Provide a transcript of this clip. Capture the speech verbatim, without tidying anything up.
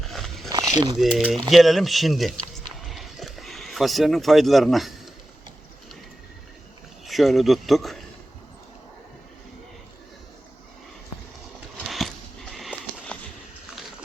Şimdi gelelim şimdi fasulyenin faydalarına. Şöyle tuttuk.